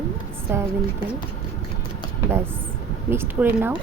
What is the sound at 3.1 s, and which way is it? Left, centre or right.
Speech, centre.